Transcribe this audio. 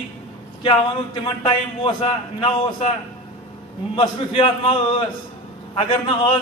کیٛاہ وَنو، تِمن ٹایم اوسا نہ اوسا، مصروٗفیات ما ٲس، اگر نہٕ آز۔